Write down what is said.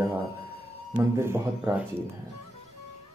यह मंदिर बहुत प्राचीन है।